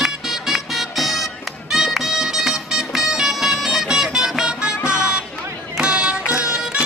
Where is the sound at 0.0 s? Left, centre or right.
Centre.